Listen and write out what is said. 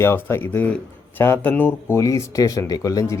അവസ്ഥ. ഇത് ചാത്തന്നൂർ പോലീസ് സ്റ്റേഷന്റെ, കൊല്ലം ജില്ല.